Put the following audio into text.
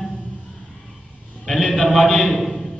पहले दरवाजे।